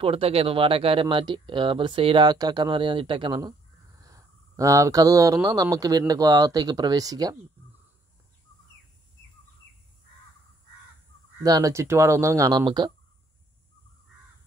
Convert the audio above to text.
കൊടുത്തേക്കായിരുന്നു. വാടകക്കാരെ മാറ്റി അപ്പോൾ സെയിലാക്കാന്ന് പറഞ്ഞാൽ ഇട്ടേക്കുന്നതാണ്. കഥ തുറന്ന് നമുക്ക് വീടിന്റെ അകത്തേക്ക് പ്രവേശിക്കാം. ഇതാണ് ചുറ്റുപാടൊന്നും കാണാം നമുക്ക്.